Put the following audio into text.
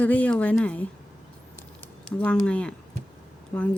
อรี่เอาไว้ไหน วางไงอะ วาง